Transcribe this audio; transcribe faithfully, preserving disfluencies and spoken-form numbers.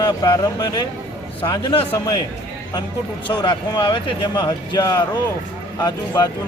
પ્રારંભે સાંજના સમયે અન્નકૂટ ઉત્સવ રાખવામાં આવે છે, જેમાં હજારો આજુબાજુ.